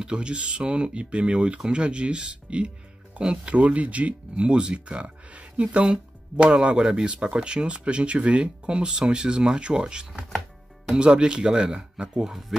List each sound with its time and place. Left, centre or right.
0.0 s speech: right
4.4 s speech: right
12.3 s speech: centre